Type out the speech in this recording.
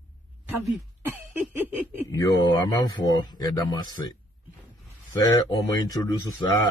Kabi. Yo, amanfoɔ, yɛda mo ase sɛ wɔn introduce saa.